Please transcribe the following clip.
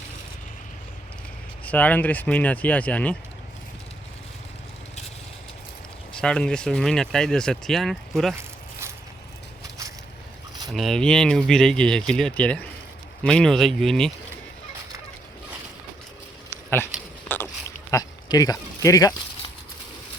37 મહિના થયા છે આને. 37 મહિના કાયદેસર થયા ને પૂરા. અને વિયાની ઊભી રહી ગઈ છે ખીલી અત્યારે. મહિનો થઈ ગયો એની. હાલા, હા, કેરી ખા, કેરી ખા.